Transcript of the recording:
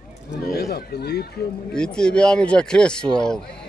Ne da, prelijepio mu. I ti bi Amidža kresu, ali.